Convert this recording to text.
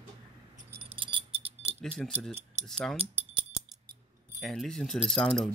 Listen to the sound and listen to the sound of